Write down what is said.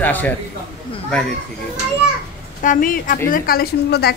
আসে আর কি বাইরের থেকে। তো আমি আপনাদের কালেকশনগুলো।